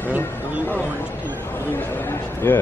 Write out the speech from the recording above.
Pink, blue, orange, pink, blue, orange. Yeah.